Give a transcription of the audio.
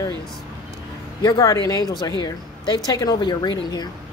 Your guardian angels are here. They've taken over your reading here.